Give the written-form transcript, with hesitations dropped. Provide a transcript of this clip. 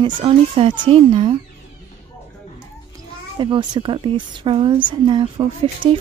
It's only 13 now. They've also got these throws now for 50.